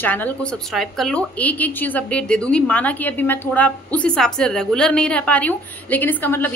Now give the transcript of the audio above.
Channel को subscribe कर लो, एक एक चीज अपडेट दे दूंगी। माना कि अभी मैं थोड़ा उस हिसाब से रेगुलर नहीं रह पा रही हूँ, लेकिन इसका मतलब।